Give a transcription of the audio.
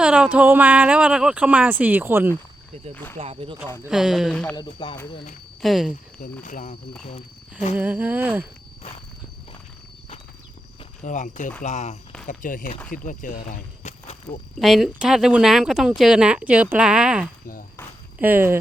เราโทรมาแล้วว่าเราเขามาสี่คน เดี๋ยวจะดูปลาไปด้วยก่อนเดี๋ยวเราเดินไปแล้วดูปลาไปด้วยนะ เออ เผื่อมีปลาคุณผู้ชม เออ ระหว่างเจอปลากับเจอเห็ดคิดว่าเจออะไร ในถ้าดูน้ำก็ต้องเจอนะ เจอปลา เหรอ เออ